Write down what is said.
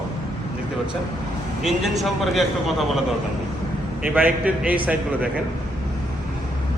দেখতে পাচ্ছেন। ইঞ্জিন সম্পর্কে একটা কথা বলা দরকার নেই। এই বাইকটির এই সাইডগুলো দেখেন।